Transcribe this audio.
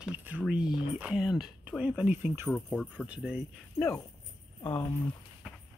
3, and do I have anything to report for today? No.